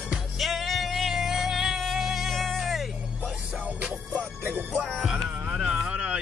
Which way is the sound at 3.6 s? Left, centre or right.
Right.